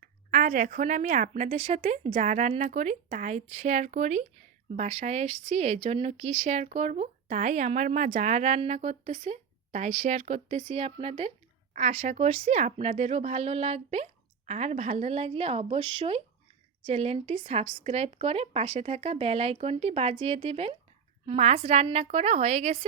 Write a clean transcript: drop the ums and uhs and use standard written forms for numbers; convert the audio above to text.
আর এখন আমি আপনাদের সাথে যা রান্না করি তাই শেয়ার করি। বাসায় এসছি এজন্য কি শেয়ার করব, তাই আমার মা যা রান্না করতেছে তাই শেয়ার করতেছি আপনাদের। আশা করছি আপনাদেরও ভালো লাগবে। আর ভালো লাগলে অবশ্যই চ্যানেলটি সাবস্ক্রাইব করে পাশে থাকা বেল আইকনটি বাজিয়ে দিবেন। মাছ রান্না করা হয়ে গেছে।